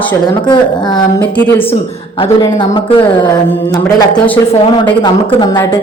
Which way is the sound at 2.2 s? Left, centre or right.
Centre.